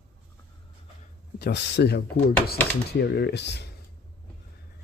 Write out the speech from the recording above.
Just see how gorgeous this interior is.